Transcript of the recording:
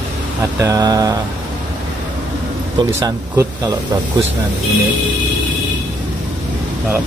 Ada tulisan good kalau bagus. Nah, di sini kalau.